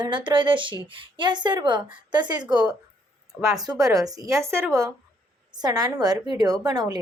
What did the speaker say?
धनत्रयोदशी या सर्व तसेच वासुबरस या सर्व सणांवर व्हिडिओ बनवले.